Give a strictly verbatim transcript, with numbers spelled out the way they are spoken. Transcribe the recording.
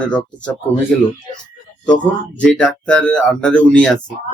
রক্তচাপ কমে গেল, তখন যে ডাক্তারের আন্ডারে উনি আছে।